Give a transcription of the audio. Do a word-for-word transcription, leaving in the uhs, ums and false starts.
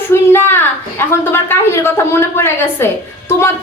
শুন না, এখন তোমার কাহিনীর কথা মনে পড়ে গেছে। তোমার।